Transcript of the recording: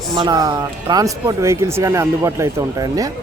మన transport vehicles కానీ అందుబాటులో అయితే ఉంటాయండి.